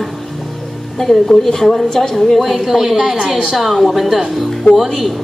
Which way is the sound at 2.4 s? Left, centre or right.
Centre.